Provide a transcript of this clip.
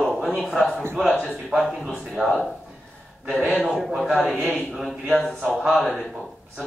În infrastructura acestui parc industrial, terenul pe care ei îl închiriază sau halele sunt.